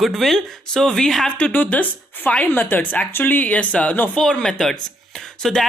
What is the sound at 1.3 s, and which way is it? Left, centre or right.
Speech, left.